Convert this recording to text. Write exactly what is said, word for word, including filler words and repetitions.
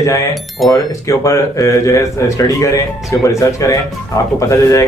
जाएं और इसके ऊपर जो है स्टडी करें, इसके ऊपर रिसर्च करें, आपको पता चल जाएगा।